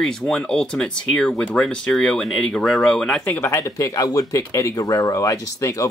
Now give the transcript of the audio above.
1 Ultimates here with Rey Mysterio and Eddie Guerrero, and I think if I had to pick, I would pick Eddie Guerrero. I just think